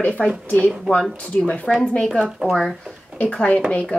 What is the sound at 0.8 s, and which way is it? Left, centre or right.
Speech, centre.